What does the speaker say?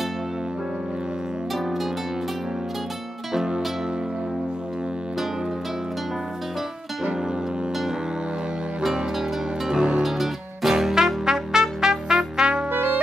(no speech)